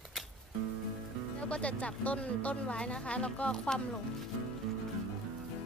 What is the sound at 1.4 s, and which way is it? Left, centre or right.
Speech, left.